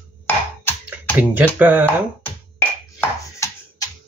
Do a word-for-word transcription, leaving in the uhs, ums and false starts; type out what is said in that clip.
Genjot, Bang.